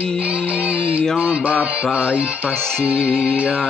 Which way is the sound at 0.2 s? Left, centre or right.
Right.